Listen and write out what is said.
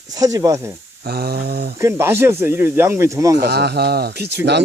사지 마세요. 아. 그건 맛이 없어요. 이런 양분이 도망가서. 아하. 비축이.